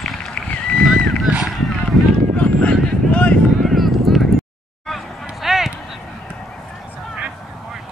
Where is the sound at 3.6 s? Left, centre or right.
Centre.